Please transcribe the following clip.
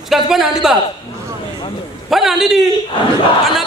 Zvikanzi, "Pana handibata, pana handidii kana."